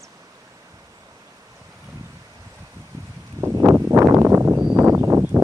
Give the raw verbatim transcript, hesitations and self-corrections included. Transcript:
(no speech)